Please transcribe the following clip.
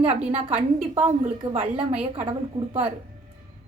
அப்படின்னா கண்டிப்பாக உங்களுக்கு வல்லமையை கடவுள் கொடுப்பாரு.